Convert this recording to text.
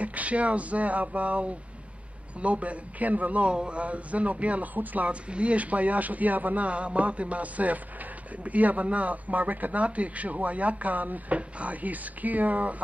בהקשר זה, אבל לא, כן ולא, זה נוגע לחוץ לארץ. לי יש בעיה של אי הבנה, אמרתי מאסף, אי הבנה, מר רקנטי כשהוא היה כאן הזכיר.